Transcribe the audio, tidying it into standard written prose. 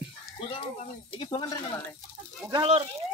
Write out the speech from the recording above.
Iki bangun rene. Munggah, Lur.